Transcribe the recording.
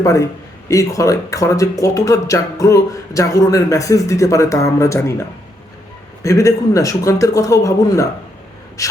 পারে, এই খরা যে কতটা জাগরণের মেসেজ দিতে পারে তা আমরা জানি না। ভেবে দেখুন না, সুকান্তের কথাও ভাবুন না।